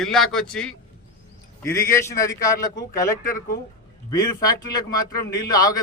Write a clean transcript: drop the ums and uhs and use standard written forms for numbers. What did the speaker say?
జిల్లాకొచ్చి irrigation అధికారులకు, కలెక్టర్కు, beer ఫ్యాక్టరీలకు మాత్రం నీళ్లు.